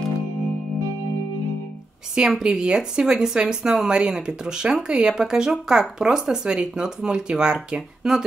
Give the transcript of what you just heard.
Всем привет! Сегодня с вами снова Марина Петрушенко, и я покажу, как просто сварить нут в мультиварке. Нут